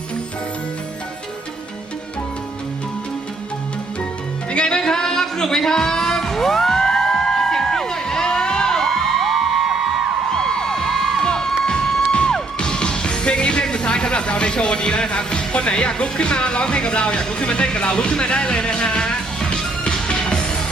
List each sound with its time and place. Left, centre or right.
4.5 s music: left
4.8 s music: left; by 9.4 s centre
9.6 s music: centre
10.3 s a sound: left
11.6 s cheering: left
12.5 s music: left
16.0 s speech: left
20.3 s music: left